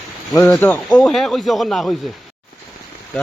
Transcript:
তো ও হ্যাঁ কইছে, এখন না কইছে।